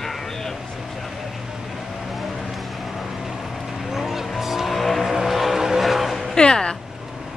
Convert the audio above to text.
Yeah.